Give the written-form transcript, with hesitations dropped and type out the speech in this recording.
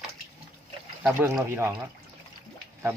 ตาเบื้องเนาะพี่น้องเนาะ ตา